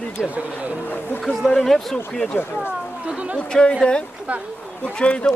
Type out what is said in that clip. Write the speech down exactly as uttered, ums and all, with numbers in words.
Bu kızların hepsi okuyacak. Bu köyde bu köyde.